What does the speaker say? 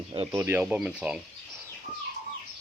ตัวเดียวบ่แม่นสอง